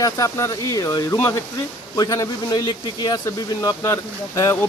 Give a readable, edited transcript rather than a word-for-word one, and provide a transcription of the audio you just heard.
আছে আপনার ওই রুমা ফ্যাক্টরি, ওইখানে বিভিন্ন ইলেকট্রিক আছে, বিভিন্ন আপনার।